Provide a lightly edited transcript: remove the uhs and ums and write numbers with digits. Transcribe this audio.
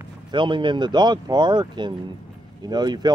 Filming in the dog park, and you know, you film.